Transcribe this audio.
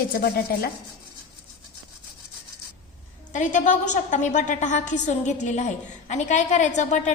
बटाट्याला. तर इथे बघू शकता मी बटाटा हा खिसून घेतलेला आहे. आणि काय करायचं, बटाटा.